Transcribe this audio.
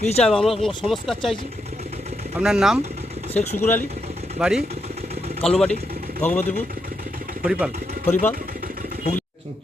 কী চাইবো আমরা? সংস্কার চাইছি। আপনার নাম? শেখ শুকুর আলী। বাড়ি? কালুবাটি, ভগবতীপুর। হরিপাল। হরিপাল।